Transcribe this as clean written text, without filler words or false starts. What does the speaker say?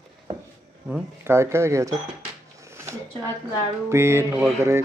काय काय घ्यायच्यात? त्याच्यात लाडू, पेन वगैरे.